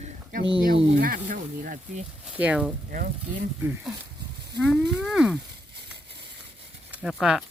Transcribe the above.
นี่ เจ้าแก้วโบราณเฮานี่ล่ะติ แก้ว เอากิน แล้วก็